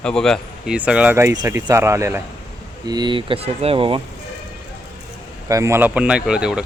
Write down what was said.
हा बघा, ही सगळा गाईसाठी चारा आलेला आहे. ही कशाचा आहे बाबा, काय मला पण नाही कळत एवढं.